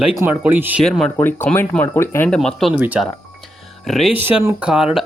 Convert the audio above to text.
Like ಮಾಡ್ಕೊಳ್ಳಿ, share ಮಾಡ್ಕೊಳ್ಳಿ, comment ಮಾಡ್ಕೊಳ್ಳಿ. ಆ್ಯಂಡ್ ಮತ್ತೊಂದು ವಿಚಾರ, ರೇಷನ್ ಕಾರ್ಡ್.